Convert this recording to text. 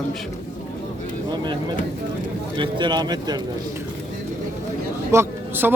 Buna Mehmet Mehter Ahmet derler. Bak sabah.